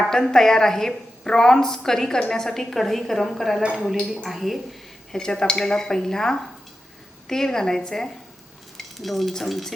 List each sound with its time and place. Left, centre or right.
0.0 s a woman's voice: centre
5.1 s a woman's voice: centre